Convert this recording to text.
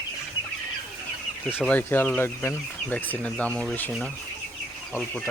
তো সবাই খেয়াল রাখবেন, ভ্যাকসিনের দামও বেশি না, অল্প।